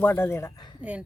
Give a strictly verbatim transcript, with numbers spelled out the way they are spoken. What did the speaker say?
పడ్డది ఈడ.